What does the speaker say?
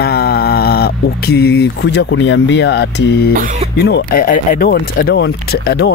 Ukikuja kuniambia ati I don't.